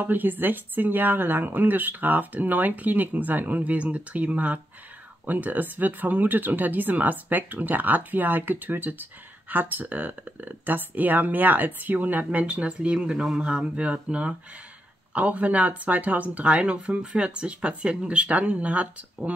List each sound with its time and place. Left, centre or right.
0.0 s speech: right